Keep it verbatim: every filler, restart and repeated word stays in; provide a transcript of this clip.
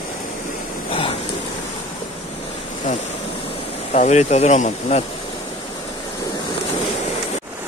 Está abrir το δρόμο του, να.